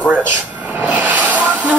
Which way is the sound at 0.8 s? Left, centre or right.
Right.